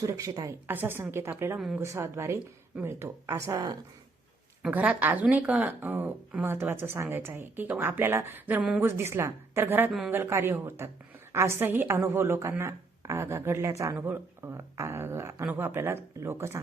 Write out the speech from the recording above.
सुरक्षित आहे असा संकेत आपल्याला मुंगुसाद्वारे मिळतो. असा घरात अजून एक महत्त्वाचं सांगायचं आहे की आपल्याला जर मुंगूस दिसला तर घरात मंगल कार्य होतात, असंही अनुभव लोकांना घडल्याचा अनुभव आपल्याला लोक सांगतात.